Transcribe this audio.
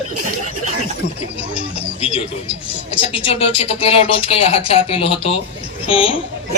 બીજો ડોઝ. અચ્છા, બીજો ડોઝ છે, તો પેલો ડોઝ કયા હાથે આપેલો હતો? હમ?